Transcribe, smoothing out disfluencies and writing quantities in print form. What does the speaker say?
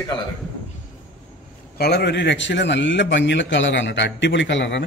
Colour ഒരു രക്ഷയില്ല, നല്ല ഭംഗിയുള്ള കളറാണ് കേട്ടോ, അടിപൊളി കളറാണ്.